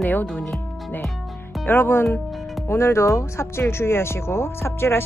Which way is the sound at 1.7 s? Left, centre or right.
Left.